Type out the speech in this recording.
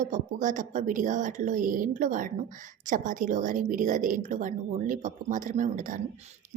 పప్పుగా తప్ప విడిగా వాటిలో ఏంట్లో వాడను. చపాతీలో కానీ విడిగా దేంట్లో వాడను. ఓన్లీ పప్పు మాత్రమే వండుతాను.